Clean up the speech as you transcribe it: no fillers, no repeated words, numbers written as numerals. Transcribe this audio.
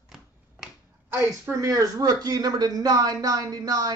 Ice Premier's rookie number to 999.